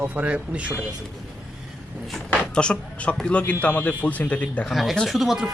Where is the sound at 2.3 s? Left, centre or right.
Centre.